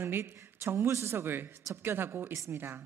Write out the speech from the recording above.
및 정무수석을 접견하고 있습니다.